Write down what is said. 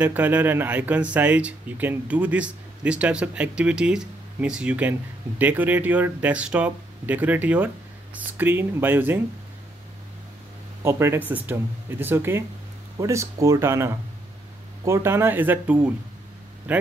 The color and icon size. You can do these types of activities. Means you can decorate your desktop, decorate your screen by using operating system. Is this okay? What is Cortana? Cortana is a tool, right?